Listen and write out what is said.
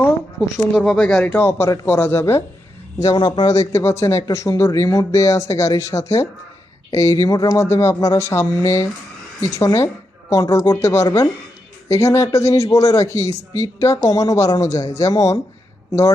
খুব সুন্দরভাবে গাড়িটা অপারেট করা যাবে। যেমন আপনারা দেখতে পাচ্ছেন একটা সুন্দর রিমোট দেয়া আছে গাড়ির সাথে। এই রিমোটের মাধ্যমে আপনারা সামনে পিছনে কন্ট্রোল করতে পারবেন। এখানে একটা জিনিস বলে রাখি, স্পিডটা কমানো বাড়ানো যায়। যেমন ধরেন।